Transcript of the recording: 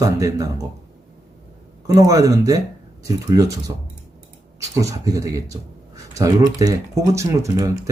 안 된다는 거. 끊어가야 되는데 뒤로 돌려쳐서 축구로 잡히게 되겠죠. 자, 요럴 때 호부침을 두면.